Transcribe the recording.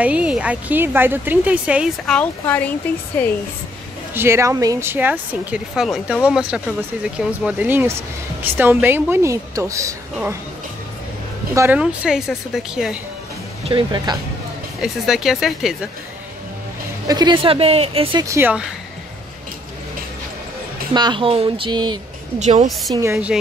Aí, aqui vai do 36 ao 46. Geralmente é assim que ele falou. Então, eu vou mostrar pra vocês aqui uns modelinhos que estão bem bonitos, ó. Agora eu não sei se essa daqui é. Deixa eu vir pra cá. Esses daqui é certeza. Eu queria saber esse aqui, ó. Marrom de oncinha, gente.